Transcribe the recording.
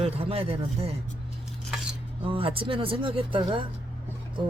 담아야 되는데 아침에는 생각했다가 또.